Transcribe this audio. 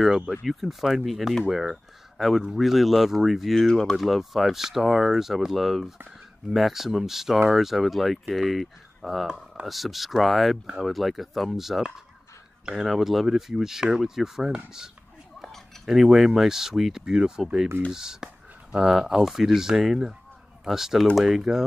But you can find me anywhere. I would really love a review. I would love 5 stars. I would love maximum stars. I would like a subscribe. I would like a thumbs up. And I would love it if you would share it with your friends. Anyway, my sweet, beautiful babies, auf Wiedersehen, hasta luego.